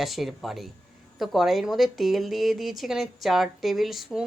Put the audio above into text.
গ্যাসের পাড়ে। তো কড়াইয়ের মধ্যে তেল দিয়ে দিয়েছি এখানে 4 টেবিল স্পুন।